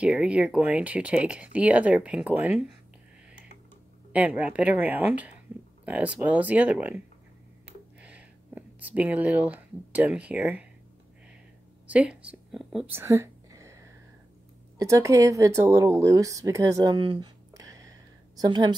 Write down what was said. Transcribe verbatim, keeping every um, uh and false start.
Here, you're going to take the other pink one and wrap it around as well as the other one. It's being a little dumb here. See? Oops. It's okay if it's a little loose because um sometimes